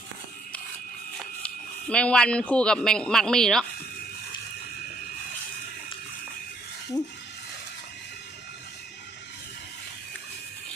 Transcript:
แมงวันมันคู่กับแมงมักมี่เนาะ